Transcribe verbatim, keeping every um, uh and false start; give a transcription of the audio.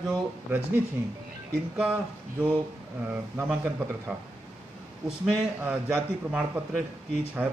जो रजनी थी, इनका जो नामांकन पत्र था उसमें जाति प्रमाण पत्र की छाया।